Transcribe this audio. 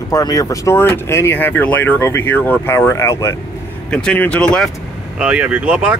Compartment here for storage, and you have your lighter over here or power outlet. Continuing to the left, you have your glove box.